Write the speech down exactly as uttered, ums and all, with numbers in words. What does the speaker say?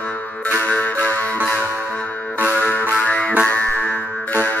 (no speech)